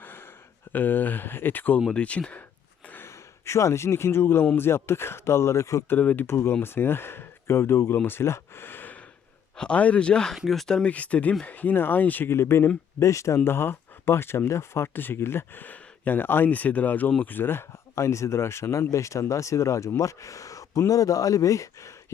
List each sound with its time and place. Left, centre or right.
0.0 s a sound: left
0.7 s speech: left
2.8 s gasp: left
3.1 s speech: left
5.9 s speech: left
6.2 s speech: left
7.9 s a sound: left
9.6 s speech: centre
10.3 s speech: centre
10.8 s speech: centre
12.3 s speech: left
17.3 s speech: left